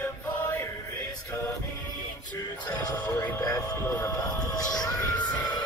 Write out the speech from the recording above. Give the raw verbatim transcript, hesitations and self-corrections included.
I have a very bad feeling about this.